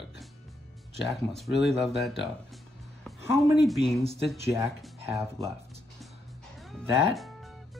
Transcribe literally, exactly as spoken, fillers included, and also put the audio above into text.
Jack must really love that dog. How many beans did Jack have left? That